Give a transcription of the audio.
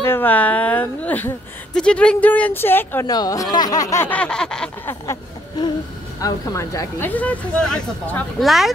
Everyone. Did you drink durian shake or no? Oh, come on, Jackie. I just had to Live.